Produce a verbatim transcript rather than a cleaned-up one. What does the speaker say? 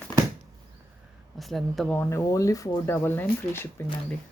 అసలు ఎంత బాగున్నాయి. Only four double nine free shipping అండి.